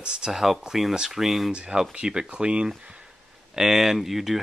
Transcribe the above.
It's to help clean the screen, to help keep it clean. And you do